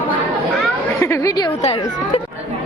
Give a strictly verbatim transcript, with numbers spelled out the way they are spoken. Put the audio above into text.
Video ઉતારું.